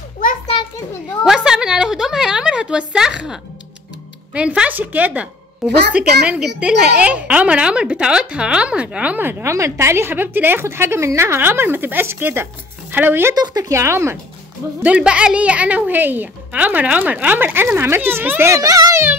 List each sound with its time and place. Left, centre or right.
1.2 s a sound: centre
4.3 s a woman's voice: centre
9.2 s a woman's voice: right
13.3 s speech: right
13.7 s a woman's voice: right
14.8 s a woman's voice: centre
18.5 s a child's voice: right